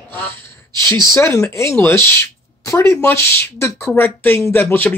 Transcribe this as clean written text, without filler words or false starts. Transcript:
She said in English pretty much the correct thing that most Japanese